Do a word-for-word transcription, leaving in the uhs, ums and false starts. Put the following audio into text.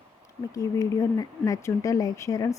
మీకు ఈ video నచ్చుంటే like, share and.